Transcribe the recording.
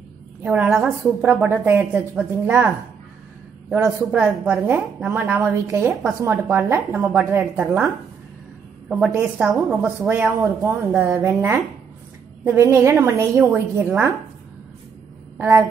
எவ்வளோ அழகாக சூப்பராக பட்டர் தயாரிச்சாச்சு பார்த்தீங்களா? எவ்வளோ சூப்பராக இருக்குது பாருங்கள். நம்ம வீட்டிலையே பசுமாட்டு பாலில் நம்ம பட்டர் எடுத்துடலாம். ரொம்ப டேஸ்ட்டாகவும் ரொம்ப சுவையாகவும் இருக்கும் இந்த வெண்ணெய். இந்த வெண்ணெயில் நம்ம நெய்யும் உருக்கிடலாம். நல்லா.